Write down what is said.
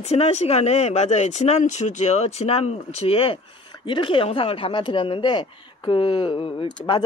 지난 시간에, 맞아요. 지난주죠. 지난주에 이렇게 영상을 담아 드렸는데, 맞아.